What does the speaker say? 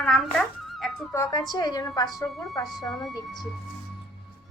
আমটা একটু টক আছে, এই জন্য 500 গুড় 500 আমি দিচ্ছি।